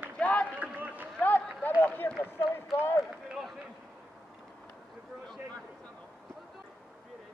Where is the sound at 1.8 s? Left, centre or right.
Left.